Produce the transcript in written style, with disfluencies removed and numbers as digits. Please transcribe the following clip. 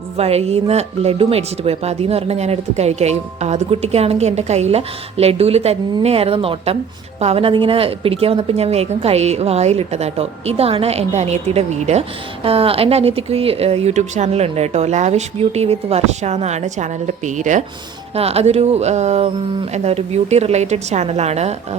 വഴിയിൽ നിന്ന് ലഡു മേടിച്ചിട്ട് പോയി. അപ്പോൾ അതിൽ നിന്ന് പറഞ്ഞാൽ ഞാനെടുത്ത് കഴിക്കാം. ഈ ആദ്യക്കുട്ടിക്കാണെങ്കിൽ എന്റെ കയ്യിൽ ലഡുവിൽ തന്നെയായിരുന്നു നോട്ടം. അപ്പോൾ അവനതിങ്ങനെ പിടിക്കാൻ വന്നപ്പോൾ ഞാൻ വേഗം വായിലിട്ടതാട്ടോ. ഇതാണ് എന്റെ അനിയത്തിയുടെ വീട്. എന്റെ അനിയത്തിക്ക് യൂട്യൂബ് ചാനലുണ്ട് കേട്ടോ. ലാവിഷ് ബ്യൂട്ടി വിത്ത് വർഷ എന്നാണ് ചാനലിന്റെ പേര്. അതൊരു എന്താ ഒരു ബ്യൂട്ടി റിലേറ്റഡ് ചാനലാണ്.